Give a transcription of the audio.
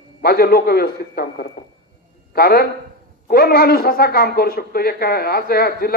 माझे लोक व्यवस्थित काम करतात. कारण कोण माणूस असा काम करू शकतो? एका आज या जिल्हा.